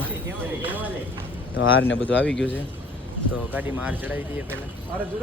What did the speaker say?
તો હાર ને બધું આવી ગયું છે, તો ગાડીમાં હાર ચડાવી દઈએ પહેલાં.